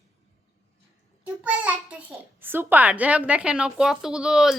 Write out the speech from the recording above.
Super লাগতেছে। Super. যাই হোক, দেখেন ও কতগুলো।